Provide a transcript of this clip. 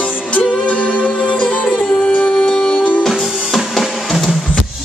Do, do, do.